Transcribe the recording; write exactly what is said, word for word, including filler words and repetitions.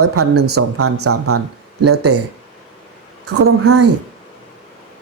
พันหนึ่งสองพันสามพันแล้วแต่ เขาก็ต้องให้